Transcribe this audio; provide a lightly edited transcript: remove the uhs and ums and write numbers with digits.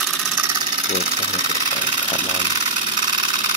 So, jetzt noch eine kurz. Come on.